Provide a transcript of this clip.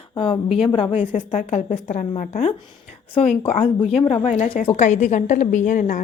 బియ్యం రవ్వ వేసేస్తారు, కలిపేస్తారనమాట. సో ఇంకో అది బియ్యం రవ్వ ఎలా చేస్తారు, ఒక 5 గంటల బియ్యాన్ని.